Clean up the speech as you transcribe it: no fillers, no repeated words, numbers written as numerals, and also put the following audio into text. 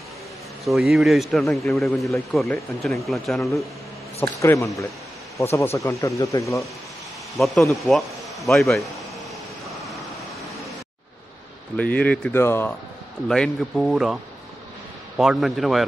So ಈ video ಇಷ್ಟ ಅಂಡ ಎಂಕ್ಲ video ಕೊಂಚ ಲೈಕ್ ಕೊರ್ಲೆ, ಅಂಚನೆ ಎಂಕ್ಲ ಚಾನಲ್ ಸಬ್ಸ್ಕ್ರೈಬ್ ಮನ್ಪುಲೆ. ಹೊಸ ಹೊಸ ಕಂಟೆಂಟ್ ಜೊತೆ ಎಂಕ್ಲ ಬತ್ತೊಂದು ಪುವ. Boy boy. ಈ ರೀತಿದ ಲೈನ್ಗೆ ಪೂರ ಪಾಡ್ನಂಚಿನ ವೈರ್.